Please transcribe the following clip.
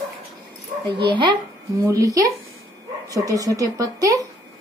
तो ये है मूली के छोटे छोटे पत्ते।